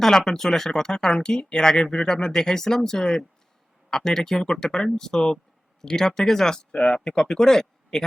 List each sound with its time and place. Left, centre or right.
0.0 s speech: centre; by 7.0 s left
7.1 s speech: centre